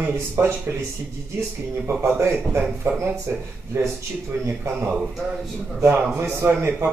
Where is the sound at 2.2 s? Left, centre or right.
Right.